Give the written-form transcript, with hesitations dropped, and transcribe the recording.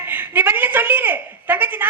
நீ வெளியில சொல்லிரு தங்கச்சி. நான்.